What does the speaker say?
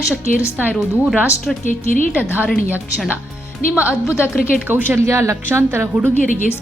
ಆಕಾಶಕ್ಕೇರಿಸ್ತಾ ಇರೋದು ರಾಷ್ಟ್ರಕ್ಕೆ ಕಿರೀಟ ಧಾರಣೆಯ ಕ್ಷಣ. ನಿಮ್ಮ ಅದ್ಭುತ ಕ್ರಿಕೆಟ್ ಕೌಶಲ್ಯ ಲಕ್ಷಾಂತರ ಹುಡುಗಿಯರಿಗೆ.